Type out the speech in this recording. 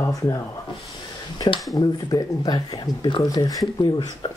Half an hour. Just moved a bit and back because their wheels.